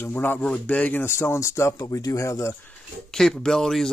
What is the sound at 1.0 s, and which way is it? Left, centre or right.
Speech, left.